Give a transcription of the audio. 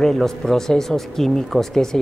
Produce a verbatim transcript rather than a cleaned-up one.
Los procesos químicos que se